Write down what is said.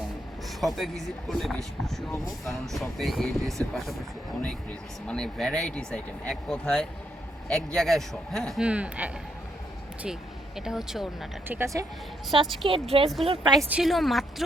শপে ভিজিট করলে বেশি খুশি হব, কারণ শপে এই ড্রেসের পাশাপাশি অনেক ড্রেস আছে, মানে ভ্যারাইটিস আইটেম, এক কথায় এক জায়গায় সব। হ্যাঁ। ঠিক, এটা হচ্ছে ওড়নাটা, ঠিক আছে। সো আজকে ড্রেসগুলোর প্রাইস ছিল মাত্র।